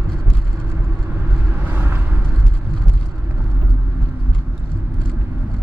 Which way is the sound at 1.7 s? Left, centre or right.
Right.